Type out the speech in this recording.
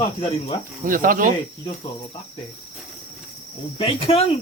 기다리는 거야? 혼자 싸줘? 오케이, 뒤졌어. 너 딱 돼. 오, 베이컨!